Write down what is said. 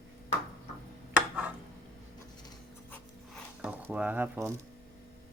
ข้าวคั่วครับผม